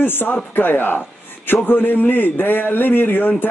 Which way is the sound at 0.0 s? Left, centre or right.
Left.